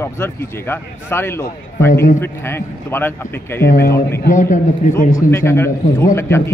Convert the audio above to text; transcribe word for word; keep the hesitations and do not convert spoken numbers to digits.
Observe कीजिएगा, सारे लोग फाइटिंग फिट हैं दोबारा अपने कैरियर में लौटने के लिए। तो घुटने का अगर चोट लग जाती।